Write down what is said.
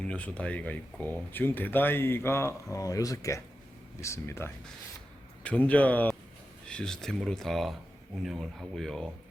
음료수 다이가 있고 지금 대다이가 6개 있습니다. 전자 시스템으로 다 운영을 하고요.